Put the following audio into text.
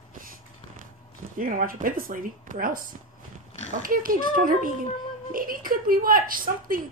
You're gonna watch it with this lady, or else. Okay, just don't hurt me again. Maybe could we watch something